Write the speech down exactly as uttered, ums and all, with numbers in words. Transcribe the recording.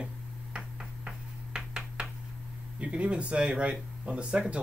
You can even say, right, on the second to